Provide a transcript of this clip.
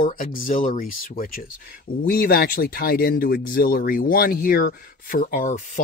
Auxiliary switches. We've actually tied into auxiliary 1 here for our